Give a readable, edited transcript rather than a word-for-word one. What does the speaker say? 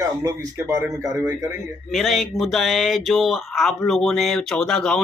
हम लोग इसके बारे में कार्रवाई करेंगे। मेरा एक मुद्दा है, जो आप लोगों ने 14 गांव।